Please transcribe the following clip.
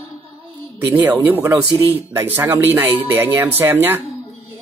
Tín hiệu như một cái đầu CD đánh sang âm ly này để anh em xem nhé.